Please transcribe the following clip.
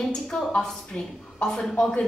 Identical offspring of an organism.